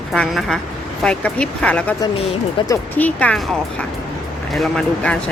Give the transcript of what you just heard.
ครั้งนะคะ ไฟกระพริบค่ะ แล้วก็จะมีหูกระจกที่กางออกค่ะ เดี๋ยวเรามาดูการใช้